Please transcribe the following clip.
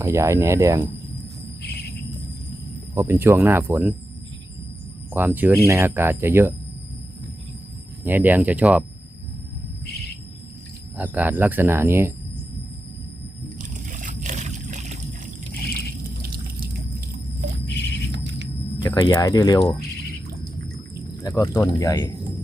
ขยายแหนแดง เพราะเป็นช่วงหน้าฝน ความชื้นในอากาศจะเยอะ แหนแดงจะชอบ อากาศลักษณะนี้ จะขยายได้เร็ว แล้วก็ต้นใหญ่